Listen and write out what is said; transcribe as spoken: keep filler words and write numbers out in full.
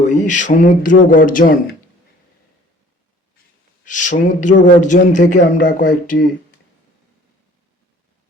সমুদ্র গর্জন। সমুদ্র গর্জন থেকে আমরা কয়েকটি।